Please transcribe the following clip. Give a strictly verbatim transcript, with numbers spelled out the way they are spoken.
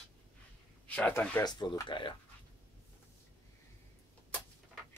Sátánka ezt produkálja.